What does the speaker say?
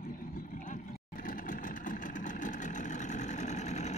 (no speech)